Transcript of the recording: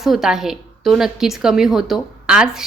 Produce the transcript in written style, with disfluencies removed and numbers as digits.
होत आहे तो नक्कीच कमी होतो. आज.